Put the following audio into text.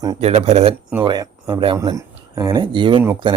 ജഡഭരതൻ എന്ന് പറയാം, ബ്രാഹ്മണൻ. അങ്ങനെ ജീവൻ മുക്തനായി.